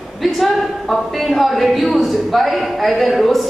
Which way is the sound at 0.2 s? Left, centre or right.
Centre.